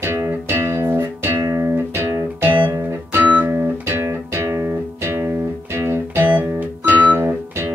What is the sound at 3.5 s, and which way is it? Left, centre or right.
Music, right.